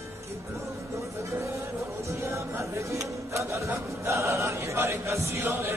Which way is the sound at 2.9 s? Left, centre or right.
Right.